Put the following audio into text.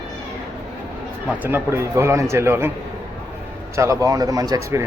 మా చిన్నప్పుడు ఈ గుహలో నుంచి వెళ్ళేవాళ్ళం, చాలా బాగుండేది, మంచి ఎక్స్పీరియన్స్.